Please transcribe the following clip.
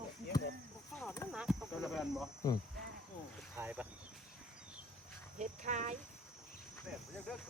บ่พอมันหนัก ขายปะ เห็ดขาย แม่ผมยังเด้อ